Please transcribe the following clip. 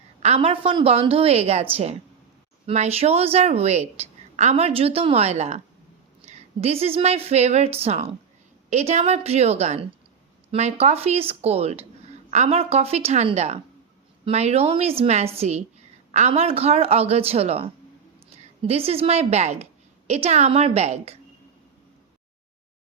আমার ফোন বন্ধ হয়ে গেছে। My shoes are wet. আমার জুতো ময়লা। This is my favourite song. এটা আমার প্রিয় গান। My coffee is cold. আমার কফি ঠান্ডা। My room is messy. আমার ঘর অগোছালো। This is my bag. এটা আমার ব্যাগ।